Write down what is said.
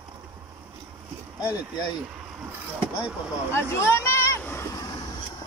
Dale el pie ahí. Ay, por favor. ¡Ayúdame!